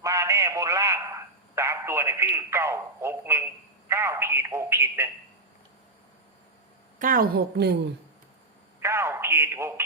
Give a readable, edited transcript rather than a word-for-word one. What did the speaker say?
มาแน่บนล่างสามตัวเนี่ยคือ961 9-6-1 961 9-6